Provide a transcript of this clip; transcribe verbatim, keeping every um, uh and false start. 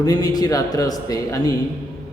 पौर्णिमेची रात्र असते आणि.